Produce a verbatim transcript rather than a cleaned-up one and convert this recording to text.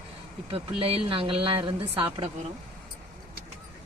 இப்போ பிள்ளைகள் நாங்கள்லாம் இருந்து சாப்பிட போகிறோம்.